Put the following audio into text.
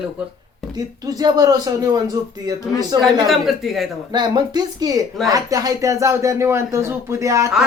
लवकर. ती तुझ्या भरोशावर निवांत झोपती, तुम्ही सवय काय मी काम लावली. करते काय तेव्हा? नाही, मग तीच की. नाही. आत्या हाय त्या, जाऊ द्या, निवांत झोपू द्या आत्या.